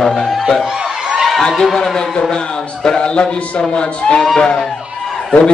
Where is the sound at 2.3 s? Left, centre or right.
Centre.